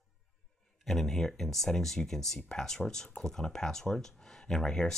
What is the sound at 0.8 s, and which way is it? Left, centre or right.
Speech, centre.